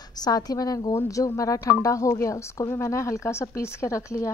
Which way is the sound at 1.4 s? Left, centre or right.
Left.